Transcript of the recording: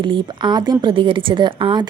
ദിലീപ് ആദ്യം പ്രതികരിച്ചത്.